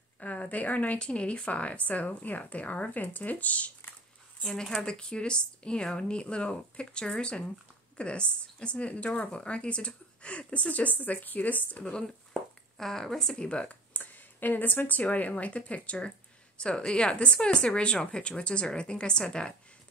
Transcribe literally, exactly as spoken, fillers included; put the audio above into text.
Uh, they are nineteen eighty-five, so yeah, they are vintage. And they have the cutest, you know, neat little pictures. And look at this. Isn't it adorable? Aren't these adorable? This is just the cutest little uh, recipe book. And in this one, too, I didn't like the picture. So, yeah, this one is the original picture with dessert. I think I said that.